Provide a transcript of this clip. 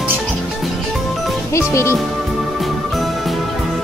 Hey, sweetie.